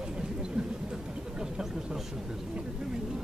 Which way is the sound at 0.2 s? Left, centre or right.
Right.